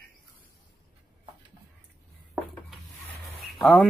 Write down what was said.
Ам.